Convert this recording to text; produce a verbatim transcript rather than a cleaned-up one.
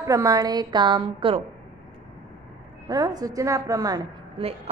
પ્રમાણે કામ કરો, બરાબર? સૂચના પ્રમાણે એટલે.